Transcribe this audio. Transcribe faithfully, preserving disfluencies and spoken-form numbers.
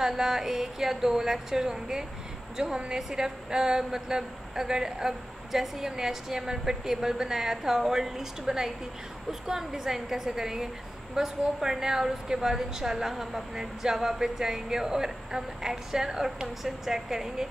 एक या दो लेक्चर होंगे जो हमने सिर्फ आ, मतलब अगर अब जैसे ही हमने H T M L पर टेबल बनाया था और लिस्ट बनाई थी, उसको हम डिज़ाइन कैसे करेंगे, बस वो पढ़ना है। और उसके बाद इंशाल्लाह हम अपने जावा पे जाएंगे और हम एक्शन और फंक्शन चेक करेंगे।